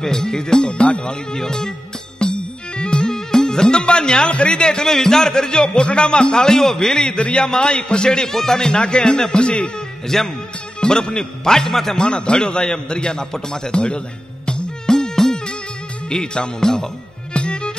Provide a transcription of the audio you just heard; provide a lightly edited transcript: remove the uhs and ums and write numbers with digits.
ખીજે તો દાટ વાળી દ્યો. જગદંબા ન્યાલ કરી દે. તમે વિચાર કરજો, કોટડામાં કાળીઓ ભીલી દરિયામાં ઈ પસેડી પોતાની નાખે અને પછી જેમ બરફની પાટ માથે માણસ ધડ્યો જાય એમ દરિયાના પટ માથે ધડ્યો જાય. ઈ ચામુંડા હો.